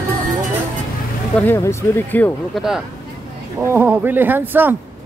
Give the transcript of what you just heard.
Look at him, he's really cute. Look at that. Oh, really handsome.